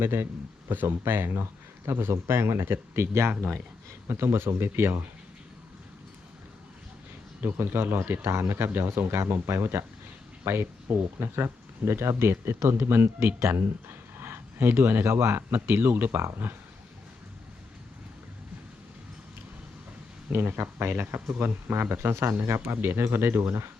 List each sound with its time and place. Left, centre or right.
0.0 s a man's voice: right
0.7 s speech: right
1.9 s speech: right
7.4 s speech: right
11.9 s speech: right
20.3 s speech: right